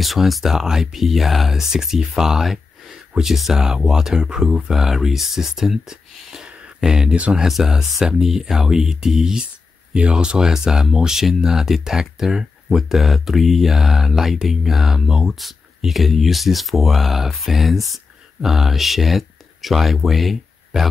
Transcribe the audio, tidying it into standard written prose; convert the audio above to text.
This one's the IP65, which is waterproof resistant. And this one has 70 LEDs. It also has a motion detector with the three lighting modes. You can use this for fence, shed, driveway,